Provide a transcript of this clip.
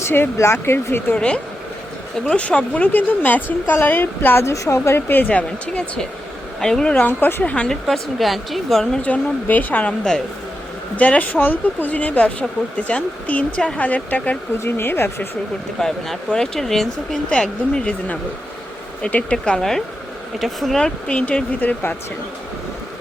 ব্ল্যাকের ভিতরে। এগুলো সবগুলো কিন্তু ম্যাচিং কালারের প্লাজো সহকারে পেয়ে যাবেন, ঠিক আছে? আর এগুলো রং কষের 100% গ্যারান্টি, গরমের জন্য বেশ আরামদায়ক। যারা স্বল্প পুঁজি নিয়ে ব্যবসা করতে চান, 3-4 হাজার টাকার পুঁজি নিয়ে ব্যবসা শুরু করতে পারবেন। আর প্রোডাক্টের রেঞ্জও কিন্তু একদমই রিজনেবল। এটা একটা কালার, এটা ফ্লোরাল প্রিন্টের ভিতরে পাচ্ছেন।